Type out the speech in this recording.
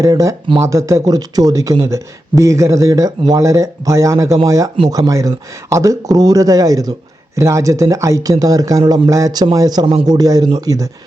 മതത്തെക്കുറിച്ച് ചോദിക്കുന്നത് ഭീകരതയുടെ വളരെ ഭയാനകമായ മുഖമായിരുന്നു. അത് ക്രൂരതയായിരുന്നു. രാജ്യത്തിന്റെ ഐക്യം തകർക്കാനുള്ള മ്ലേച്ഛമായ ശ്രമം കൂടിയായിരുന്നു ഇത്.